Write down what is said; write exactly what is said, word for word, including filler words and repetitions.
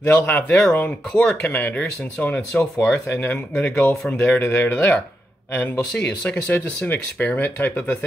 They'll have their own corps commanders and so on and so forth. And I'm gonna go from there to there to there. And we'll see. It's like I said, it's an experiment type of a thing.